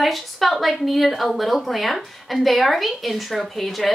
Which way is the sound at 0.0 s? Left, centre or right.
Centre.